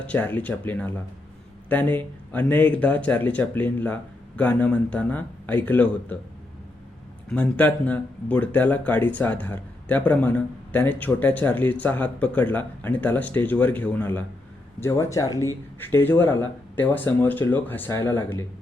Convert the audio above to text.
Charlie Chaplin आला. त्याने अनेकदा चार्ली चॅपलिनला गाणं म्हणताना ऐकलं होतं. म्हणतात ना, बुडत्याला काडीचा आधार, त्याप्रमाणे त्याने छोट्या चार्लीचा हात पकडला आणि त्याला स्टेजवर घेऊन आला. जेव्हा चार्ली स्टेजवर आला तेव्हा समोरचे लोक हसायला लागले.